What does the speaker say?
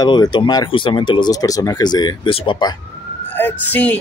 De tomar justamente los dos personajes de su papá. Sí.